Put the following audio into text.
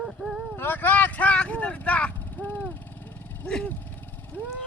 Rak, rak, rak, rak.